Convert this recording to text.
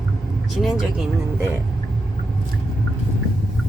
지낸 적이 있는데.